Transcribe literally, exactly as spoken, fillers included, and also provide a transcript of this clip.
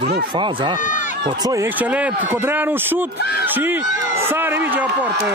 Din nou faza, Coțoi, excelent, Codreanu, șut și sare mingea în poartă.